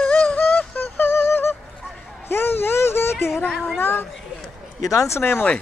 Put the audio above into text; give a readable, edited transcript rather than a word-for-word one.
Yeah, yeah, yeah, get on up. You dancing, Emily?